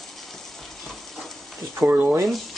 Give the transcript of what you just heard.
Just pour it all in.